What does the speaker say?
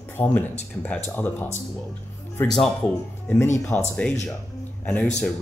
Prominent compared to other parts of the world. For example, in many parts of Asia and also